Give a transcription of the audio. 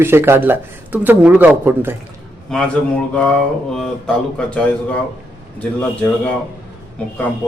विषय काढला, तुमचं मूळ गाव कोणतं आहे? माझं मूळ गाव तालुका चाळीसगाव, जिल्हा जळगाव, मुक्काम.